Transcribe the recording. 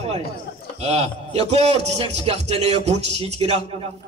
Yak ur d-isak tkaɣ tana, yak ur tccit kra?